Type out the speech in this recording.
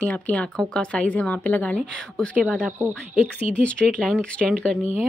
आपकी आंखों का साइज़ है वहाँ पे लगा लें। उसके बाद आपको एक सीधी straight line extend करनी है।